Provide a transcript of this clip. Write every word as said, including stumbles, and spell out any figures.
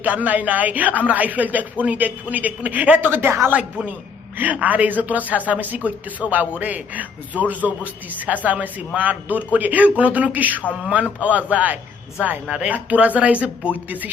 কার নাই নাই আমরা আইফেল দেখবনি দেখবনি দেখবনি, এ তোকে দেখা লাগবনি। আর এই যে তোরা চেঁচামেচি করতেছ বাবুরে, জোর জবস্তি চেঁচামেচি মার দূর করিয়ে কোনোদিনও কি সম্মান পাওয়া যায়? যায় না রে। আর তোরা যারা এই যে বইতেছিস।